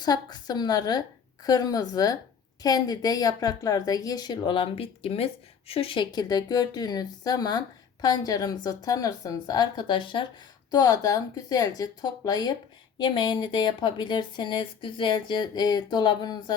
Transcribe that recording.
Sap kısımları kırmızı, kendi de yapraklarda yeşil olan bitkimiz şu şekilde gördüğünüz zaman pancarımızı tanırsınız arkadaşlar. Doğadan güzelce toplayıp yemeğini de yapabilirsiniz. Güzelce dolabınıza.